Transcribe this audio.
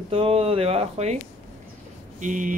Todo debajo ahí. Y